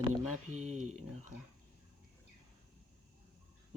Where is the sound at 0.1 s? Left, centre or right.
Right.